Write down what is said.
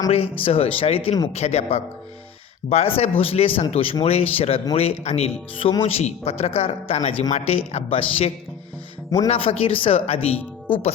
सह शाळेतील मुख्याध्यापक बाळासाहेब भोसले, संतोष मुळे, शरद मुळे, अनिल सोमवंशी, पत्रकार तानाजी माटे, अब्बास शेख, मुन्ना फकीर सह आदी उपस्थित.